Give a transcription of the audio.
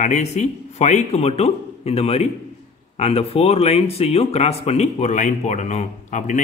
கடைசி 5க்கு மட்டும் இந்த மாதிரி அந்த 4 லைன்ஸையும் கிராஸ் பண்ணி ஒரு லைன் போடணும். அப்படின்னா